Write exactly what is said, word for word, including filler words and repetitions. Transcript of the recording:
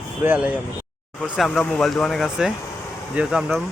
লই আলাই আমি। করছে আমরা মোবাইল দোকানের কাছে, যেহেতু আমরা।